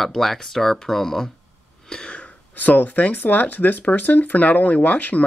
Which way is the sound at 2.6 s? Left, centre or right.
Left.